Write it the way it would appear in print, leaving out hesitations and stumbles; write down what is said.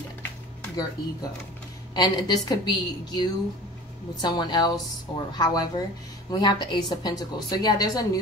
Your ego. And this could be you with someone else or however. We have the Ace of Pentacles. So yeah, there's a new